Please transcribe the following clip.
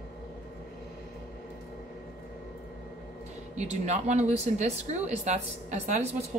You do not want to loosen this screw, as that is what's holding.